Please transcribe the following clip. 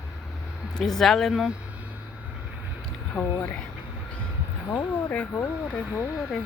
І зелено. Гори. Гори, гори, гори.